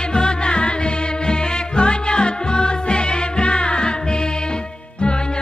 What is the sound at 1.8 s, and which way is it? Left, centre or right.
Music, left.